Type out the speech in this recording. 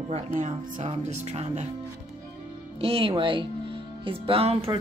Right now, so I'm just trying to, anyway, his bone.